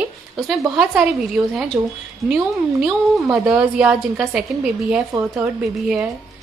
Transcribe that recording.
उसमें बहुत सारे वीडियोस हैं जो न्यू मदर्स या जिनका सेकंड बेबी है, थर्ड बेबी है।